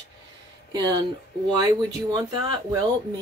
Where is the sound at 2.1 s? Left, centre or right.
Centre.